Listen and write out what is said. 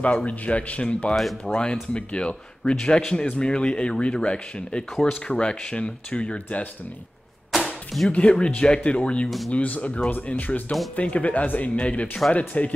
About Rejection by Bryant McGill. Rejection is merely a redirection, a course correction to your destiny. If you get rejected or you lose a girl's interest, don't think of it as a negative. Try to take